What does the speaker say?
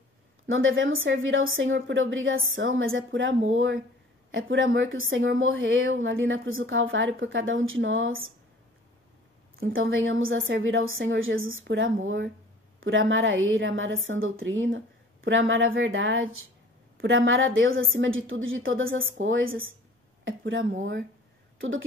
Não devemos servir ao Senhor por obrigação, mas é por amor. É por amor que o Senhor morreu ali na cruz do Calvário por cada um de nós. Então venhamos a servir ao Senhor Jesus por amor, por amar a Ele, amar a sã doutrina, por amar a verdade, por amar a Deus acima de tudo e de todas as coisas. É por amor. Tudo que